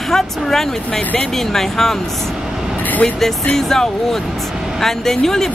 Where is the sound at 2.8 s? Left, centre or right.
Left.